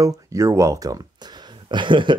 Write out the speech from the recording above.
You're welcome.